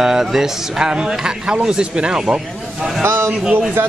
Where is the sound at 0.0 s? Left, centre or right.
Centre.